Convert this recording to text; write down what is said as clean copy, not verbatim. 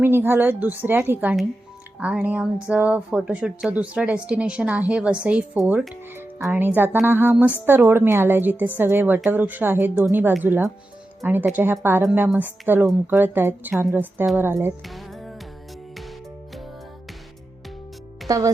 मी निघालो आहे दुसऱ्या ठिकाणी आणि आमचं फोटोशूटचं दुसरं डेस्टिनेशन आहे वसई फोर्ट. आणि जाताना हा मस्त रोड मिळाला आहे जिथे सगळे वटवृक्ष आहेत दोन्ही बाजूला आणि त्याच्या ह्या पारंब्या मस्त लोंबकळत आहेत, छान रस्त्यावर आल्यात. आता.